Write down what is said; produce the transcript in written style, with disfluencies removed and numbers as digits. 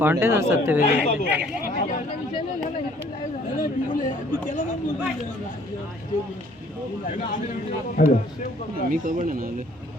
Contest असतात ते वेगवेगळे. हॅलो. मी कबड ना आलोय.